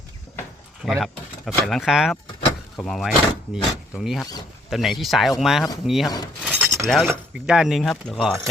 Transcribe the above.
นี่ครับเราแผ่นหลังคาครับเข้ามาไว้นี่ตรงนี้ครับตำแหน่งที่สายออกมาครับตรงนี้ครับ แล้วอีกด้านหนึ่งครับแล้วก็